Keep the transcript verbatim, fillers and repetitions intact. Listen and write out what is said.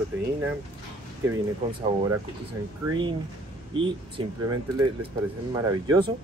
Proteína, que viene con sabor a cookies and cream y simplemente le, les parece maravilloso.